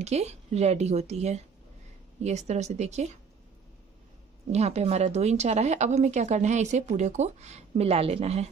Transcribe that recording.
के रेडी होती है। ये इस तरह से देखिए, यहाँ पे हमारा 2 इंच आ रहा है। अब हमें क्या करना है, इसे पूरे को मिला लेना है।